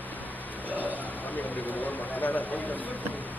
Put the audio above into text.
சாமி அப்படி கொஞ்சம் ஓரமா. அண்ணா, அண்ணா, கொஞ்சம்.